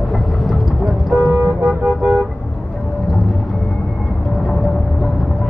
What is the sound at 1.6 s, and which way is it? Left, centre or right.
Vehicle, right.